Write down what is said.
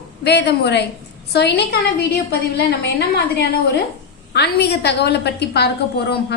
வேதமுறை. So இன்னைக்கான video பதிவுல நம்ம என்ன மாதிரியான ஒரு ஆன்மீக தகவலை பற்றி பார்க்க போறோம்.